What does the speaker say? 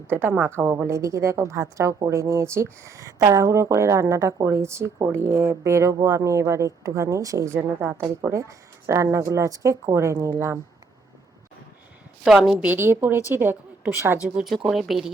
সিদ্ধটা মাখাবো বলে। এদিকে দেখো ভাতটাও করে নিয়েছি, তাড়াহুড়ো করে রান্নাটা করেছি, করিয়ে বেরোবো আমি এবার একটুখানি, সেই জন্য তাড়াতাড়ি করে রান্নাগুলো আজকে করে নিলাম। তো আমি বেরিয়ে পড়েছি, দেখো একটু সাজুগুজু করে বেরিয়ে।